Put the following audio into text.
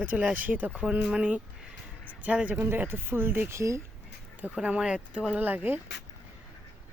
চলে আসি তখন মানে ছাদে যখন এত ফুল দেখি তখন আমার এত ভালো লাগে।